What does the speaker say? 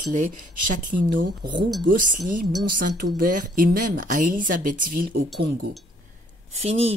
Châtelineau, Roux-Gosselies, Mont-Saint-Aubert et même à Elisabethville au Congo. Fini.